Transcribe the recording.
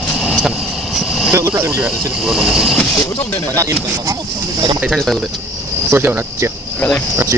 Look right there where you're at. Like not anything. Hey, turn this way a little bit. Where's going? Right, yeah. Right there. Right, yeah.